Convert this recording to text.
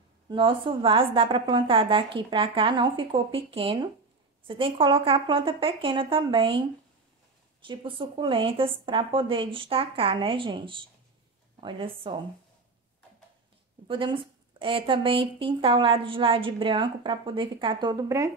Nosso vaso dá pra plantar daqui pra cá, não ficou pequeno. Você tem que colocar a planta pequena também, tipo suculentas, pra poder destacar, né, gente? Olha só. E podemos também pintar o lado de lá de branco pra poder ficar todo branquinho.